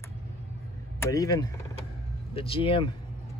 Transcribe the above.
But even the GM